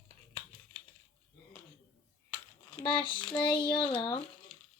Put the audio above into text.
Başlıyorum.